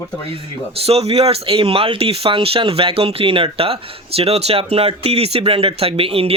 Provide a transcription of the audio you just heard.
করতে পারে ইজিলি ভাবে। সো ভিউয়ার্স, এই multi function vacuum ক্লিনারটা, যেটা হচ্ছে আপনার টিভিসি ব্র্যান্ডেড থাকবে, ইন্ডিয়ান।